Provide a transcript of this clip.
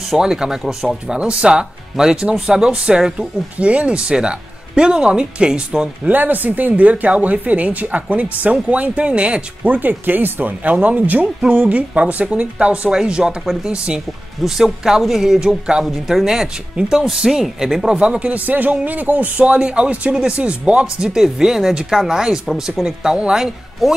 Console que a Microsoft vai lançar, mas a gente não sabe ao certo o que ele será. Pelo nome Keystone, leva-se a entender que é algo referente à conexão com a internet, porque Keystone é o nome de um plug para você conectar o seu RJ45 do seu cabo de rede ou cabo de internet. Então sim, é bem provável que ele seja um mini console ao estilo desses box de TV, né, de canais para você conectar online, ou